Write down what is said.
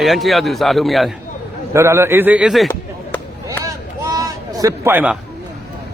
ရန်ချရသူစားထုတ်မရတယ်လောက်တာလို့အေးစေးအေးစေးစစ်ပိုင်ပါ။